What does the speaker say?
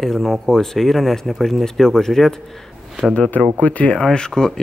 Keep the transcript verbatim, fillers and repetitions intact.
Ir nuo ko jisai yra, nes nepaž-, nespėjau pažiūrėt. Tada traukutį, aišku.